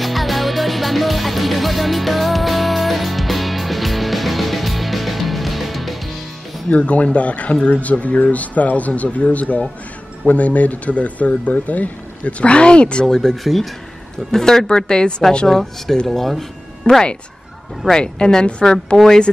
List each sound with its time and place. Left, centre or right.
0.0 s music: centre
6.7 s speech: left
13.0 s a woman's voice: centre
15.4 s speech: centre
17.9 s a woman's voice: left